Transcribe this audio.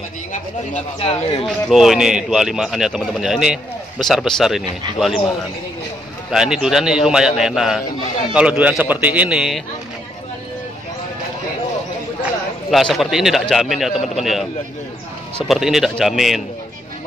Loh, ini 25-an ya teman-teman ya. Ini besar-besar ini 25-an. Nah, ini durian ini lumayan enak. Kalau durian seperti ini, lah seperti ini tidak jamin ya teman-teman ya. Seperti ini tidak jamin.